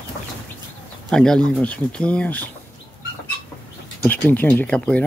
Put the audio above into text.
A galinha com os pintinhos. Os pintinhos de capoeira.